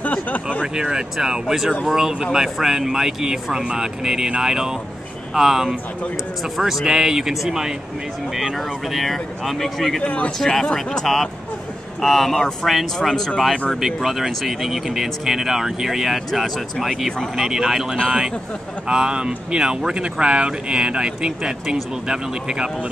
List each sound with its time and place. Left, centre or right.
0.0 s vehicle: left
0.7 s speech: centre
10.0 s speech: left
10.4 s speech: centre
12.0 s speech: centre
17.4 s speech: centre